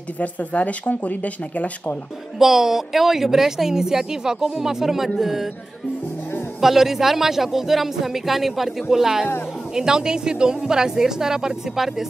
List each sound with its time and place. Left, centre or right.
0.2 s speech: left
2.3 s a woman's voice: centre
6.6 s a woman's voice: centre